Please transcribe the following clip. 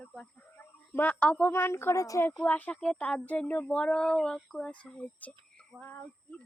মা অপমান করেছে কুয়াশাকে, তার জন্য বড় কুয়াশা হয়েছে। ওয়াও, কি।